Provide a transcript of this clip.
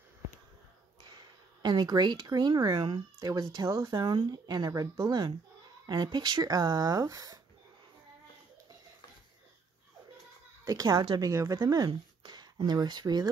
In the great green room, there was a telephone and a red balloon, and a picture of the cow jumping over the moon. And there were three little